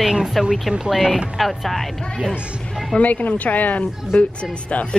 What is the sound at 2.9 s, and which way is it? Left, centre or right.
Speech, left.